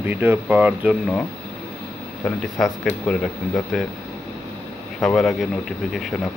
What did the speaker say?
Video পাওয়ার জন্য চ্যানেলটি subscribe করে রাখবেন, যাতে সবার আগে নোটিফিকেশন।